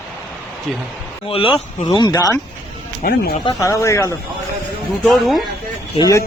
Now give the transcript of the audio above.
কি হয় হলো রুম ডান, মানে মাথা খারাপ হয়ে গেল। দুটো রুম এই।